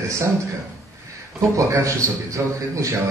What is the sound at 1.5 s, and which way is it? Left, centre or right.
A man's voice, right.